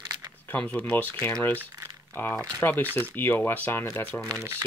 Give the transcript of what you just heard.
Comes with most cameras. Probably says EOS on it. That's what I'm going to assume.